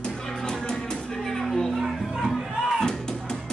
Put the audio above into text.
Don't play Raggedy Stick anymore.